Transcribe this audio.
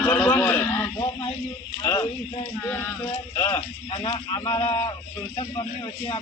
અને અમારા social company વચ્ચે.